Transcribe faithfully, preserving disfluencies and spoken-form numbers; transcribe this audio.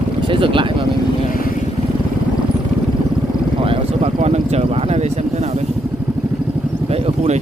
Sẽ dừng lại và mình hỏi một số bà con đang chờ bán ở đây xem thế nào đây. Đấy, ở khu này.